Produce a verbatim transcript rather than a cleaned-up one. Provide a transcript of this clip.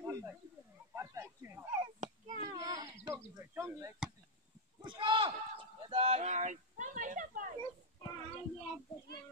Ciągnij! Puszka! Nie daj! Dawaj, dawaj!